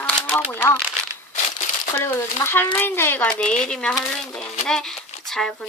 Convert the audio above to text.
거고요. 그리고 요즘 할로윈데이가 내일이면 할로윈데이인데 잘